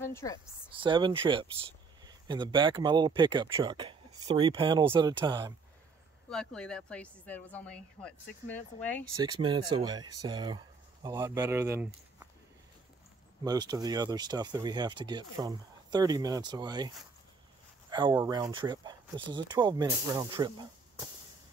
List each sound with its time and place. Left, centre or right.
0.0 s a woman's voice: centre
0.7 s speech: centre
6.2 s speech: centre
9.1 s speech: centre
13.4 s speech: centre